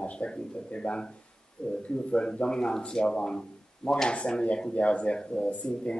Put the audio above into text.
Tekintetében külföldi dominancia van, magánszemélyek ugye azért szintén.